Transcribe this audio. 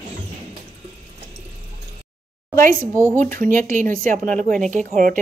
Guys, বহুত ধুনীয়া clean হৈছে। আপোনালোকেও এনেকৈ ঘৰতে।